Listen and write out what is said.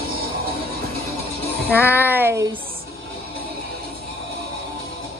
Nice.